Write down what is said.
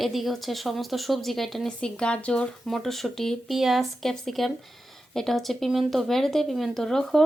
এদিকে হচ্ছে সমস্ত সবজি কাইটা নিচ্ছি, গাজর, মটরশুঁটি, পেঁয়াজ, ক্যাপসিকাম, এটা হচ্ছে পিমেন্তো ভের্দে, পিমেন্তো রোখো।